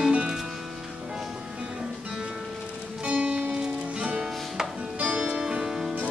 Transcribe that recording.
(no speech)